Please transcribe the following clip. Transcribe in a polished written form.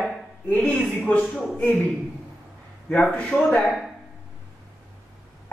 AD is equals to AB. You have to show that.